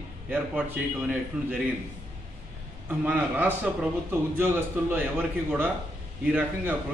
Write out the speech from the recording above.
ఏర్పాటు చేయటం అనేటువంటి జరిగింది. మన రాష్ట్ర ప్రభుత్వ ఉద్యోగస్తుల్లో ఎవరికి కూడా ఈ రకంగా.